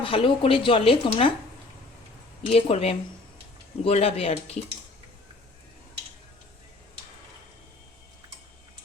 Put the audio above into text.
ভালো করে জলে তোমরা ইয়ে করবে, গোলাবে আর কি।